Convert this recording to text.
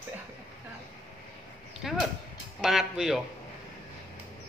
កើតបាតវា។